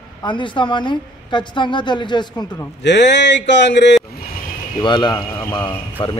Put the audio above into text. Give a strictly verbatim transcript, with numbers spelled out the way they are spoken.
అందిస్తామని ఖచ్చితంగా తెలియజేసుకుంటున్నాం. జై కాంగ్రెస్. ఇవాళ మా పరమే.